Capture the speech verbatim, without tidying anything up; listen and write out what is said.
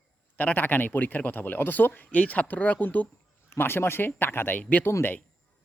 তারা টাকা নেই পরীক্ষার কথা বলে, অথচ এই ছাত্ররা কিন্তু মাসে মাসে টাকা দেয়, বেতন দেয়।